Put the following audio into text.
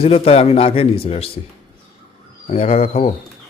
ছিল, তাই আমি না খেয়ে নিয়ে চলে আসছি। আমি একা একা খাবো।